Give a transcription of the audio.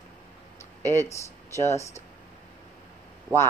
It's just wow.